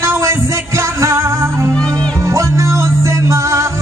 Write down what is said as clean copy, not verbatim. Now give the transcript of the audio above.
Inawezekana wanaosema.